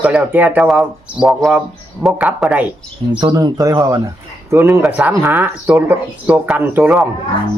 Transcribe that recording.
ก็แล้วแต่ แต่ว่าบอกว่าบ่กลับก็ได้ ตัวหนึ่งตัวใดพ่อวันน่ะ ตัวหนึ่งก็ 35 ตัวกันตัวรอง